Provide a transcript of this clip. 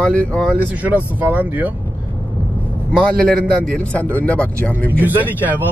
Mahallesi şurası falan diyor. Mahallelerinden diyelim. Sen de önüne bak Cihan mümkünse. Güzel hikaye.